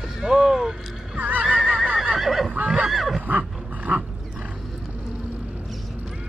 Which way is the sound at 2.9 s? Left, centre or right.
Centre.